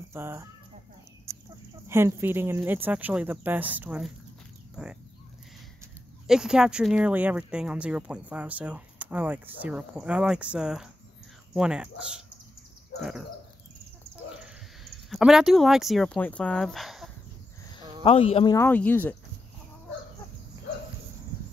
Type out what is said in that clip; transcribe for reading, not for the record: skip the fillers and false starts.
The hen feeding, and it's actually the best one, but it can capture nearly everything on 0.5, so I like 1x better. I mean, I do like 0.5. I'll use it.